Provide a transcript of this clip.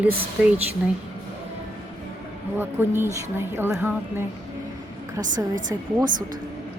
Мінімалістичний, лаконічний, елегантний, красивий цей посуд.